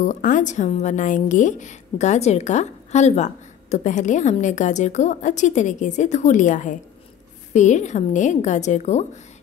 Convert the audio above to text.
तो आज हम बनाएंगे गाजर का हलवा। तो पहले हमने गाजर को अच्छी तरीके से धो लिया है। फिर हमने गाजर को